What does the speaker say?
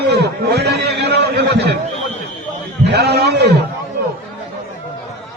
ওইটা নিয়ে কেন এগোচ্ছেন? খেলার অঙ্গ।